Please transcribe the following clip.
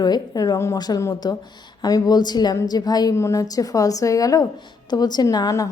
রং মশাল মতো। আমি বলছিলাম যে ভাই মনে হচ্ছে ফলস হয়ে গেল, তো বলছে না না।